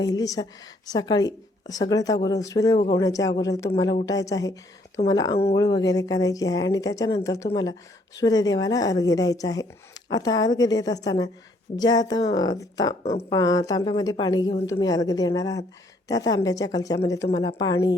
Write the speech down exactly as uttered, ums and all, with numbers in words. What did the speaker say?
पहिली स सकाळी सगळ्यात अगोदर सूर्य उगवण्याच्या अगोदर तुम्हाला उठायचं आहे, तुम्हाला आंघोळ वगैरे करायची आहे आणि त्याच्यानंतर तुम्हाला सूर्यदेवाला अर्घ्य द्यायचं आहे. आता अर्घ्य देत असताना ज्या ता पा तांब्यामध्ये पाणी घेऊन तुम्ही अर्घ्य देणार आहात त्या तांब्याच्या कलशामध्ये तुम्हाला पाणी.